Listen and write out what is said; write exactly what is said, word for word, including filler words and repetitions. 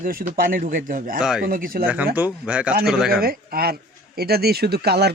শুধু পানি ঢুকাইতে হবে, আর তাই কোনো কিছু লাগবে না। দেখান তো ভাইয়া, কাজ করে দেখান। পানি ঢুকাবে, আর এটা দিয়ে শুধু কালার।